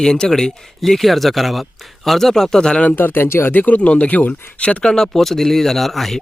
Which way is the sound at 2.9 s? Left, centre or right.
Left.